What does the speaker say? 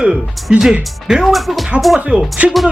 이제 레오맨 빼고 다 뽑았어요. 친구들.